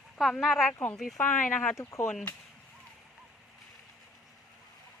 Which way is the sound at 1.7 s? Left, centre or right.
Left.